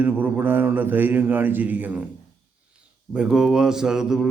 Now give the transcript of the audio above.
പുറപ്പെടാനുള്ള ധൈര്യം കാണിച്ചിരിക്കുന്നു. ബെഗോവാസ് അകത്ത്.